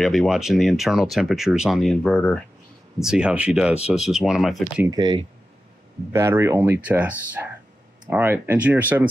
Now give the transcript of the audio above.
I'll be watching the internal temperatures on the inverter and see how she does. So this is one of my 15K battery only tests. All right, Engineer 7.